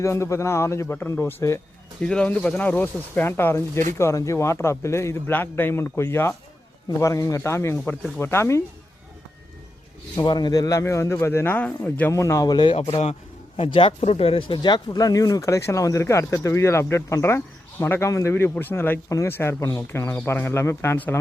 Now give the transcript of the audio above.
இது வந்து பார்த்தீங்கன்னா orange button rose. இதில் வந்து பார்த்தீங்கன்னா roses, Fanta orange, ஜெடிக்கோ orange, water apple. இது பிளாக் டைமண்ட் கொய்யா. இங்கே பாருங்கள், இங்கே டாமி அங்கே படுத்திருக்கு. டாமி, இங்கே பாருங்கள். இது எல்லாமே வந்து பார்த்தீங்கன்னா ஜம்மு நாவல், அப்புறம் jack fruit varieties. Jack ஃப்ரூட்லாம் new new கலெக்ஷன்லாம் வந்திருக்கு. அடுத்தடுத்த வீடியோவில் அப்டேட் பண்ணுறேன். மறக்காமல் இந்த வீடியோ பிடிச்சிருந்தா லைக் பண்ணுங்கள், ஷேர் பண்ணுங்கள். ஓகேங்களா? பாருங்கள், எல்லாமே பிளான்ஸ் எல்லாம்.